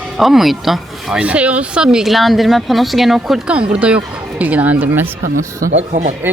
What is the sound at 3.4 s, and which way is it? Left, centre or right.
Speech, right.